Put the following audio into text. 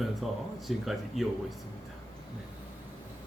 면서 지금까지 이어오고 있습니다. 네.